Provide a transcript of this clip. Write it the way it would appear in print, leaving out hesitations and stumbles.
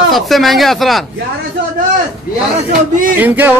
सबसे महंगे असरार 1110, 1120 इनके।